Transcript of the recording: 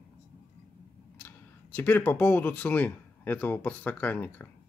Теперь по поводу цены этого подстаканника.